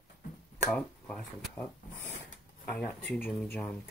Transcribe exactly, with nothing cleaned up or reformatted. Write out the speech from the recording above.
cup, plastic cup. I got two Jimmy John.